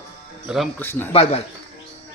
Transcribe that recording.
Ramakrishna. Bye bye.